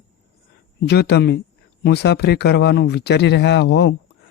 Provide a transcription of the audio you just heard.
જો તમે મુસાફરી કરવાનું વિચારી રહ્યા હોવ.